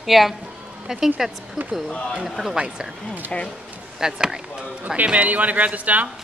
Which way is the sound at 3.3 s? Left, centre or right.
Left.